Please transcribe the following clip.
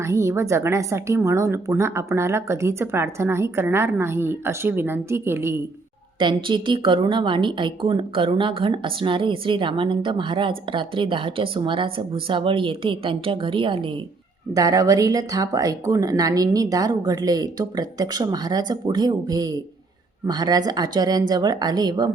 नाही व जगण्यासाठी म्हणून पुन्हा आपणाला कधीच प्रार्थनाही करणार नाही अशी विनंती केली. त्यांची ती करुण वाणी ऐकून करुणाघन असणारे श्री रामानंद महाराज रात्री 10च्या सुमारास भुसावळ येथे त्यांच्या घरी आले. दारावरील थाप ऐकून नानींनी दार उघडले तो प्रत्यक्ष महाराज पुढे उभे. महाराज आचार्यांजवळ आले व.